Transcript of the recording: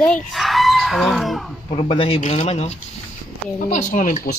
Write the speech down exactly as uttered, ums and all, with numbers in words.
Guys. Ano, puro balahibo na naman, oh. Papasok naman yung pusa.